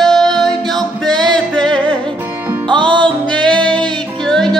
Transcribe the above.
Nyong bebe, ong.